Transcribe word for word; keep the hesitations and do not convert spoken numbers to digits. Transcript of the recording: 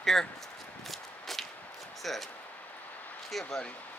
Here. Sit. Here, buddy.